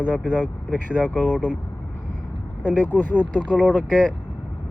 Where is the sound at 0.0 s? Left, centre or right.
Left.